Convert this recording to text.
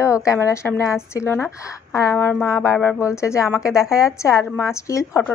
ও ক্যামেরার সামনে আসছিল না। আর আমার মা বারবার বলছে যে আমাকে দেখা যাচ্ছে, আর মা স্টিল ফটো।